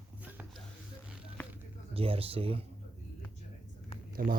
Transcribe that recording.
Jersey. Ito mga